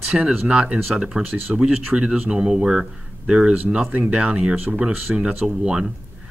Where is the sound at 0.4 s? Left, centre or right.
Centre.